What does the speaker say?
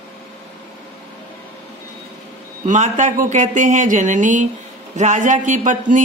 माता को कहते हैं जननी, राजा की पत्नी।